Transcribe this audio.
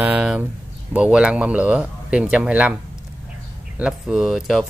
Bộ qua lăng mâm lửa Dream 125 lắp vừa cho.